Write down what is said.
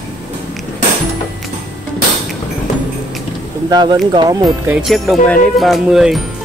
Chúng ta vẫn có một cái chiếc Dongfeng X30.